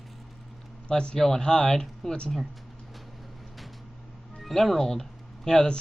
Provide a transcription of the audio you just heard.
Likes to go and hide. Ooh, what's in here? An emerald. Yeah, that's